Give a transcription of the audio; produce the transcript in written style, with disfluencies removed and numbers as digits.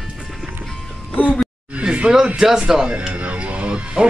Just look at all the dust on it.